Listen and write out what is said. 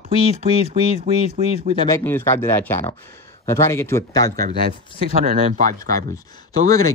Please, please, please, please, please, please, I beg you to subscribe to that channel. I'm trying to get to 1,000 subscribers. I have 605 subscribers. So we're going to